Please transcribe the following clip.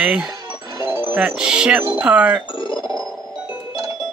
That ship part.